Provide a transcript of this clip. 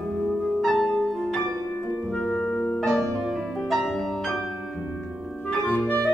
(no speech)